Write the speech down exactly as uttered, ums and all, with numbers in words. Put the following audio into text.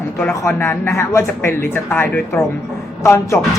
ของตัวละครนั้นนะฮะว่าจะเป็นหรือจะตายโดยตรง ตอนจบ